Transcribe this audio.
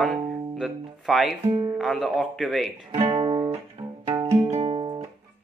The 5 and the octave 8.